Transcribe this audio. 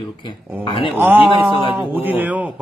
이렇게 안에 OD가 있어가지고. OD네요.